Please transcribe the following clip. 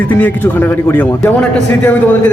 স্মৃতি নিয়ে কিছু ঘাঁটাঘাঁটি করি আমার। যেমন একটা স্মৃতি আমি তোমাদেরকে।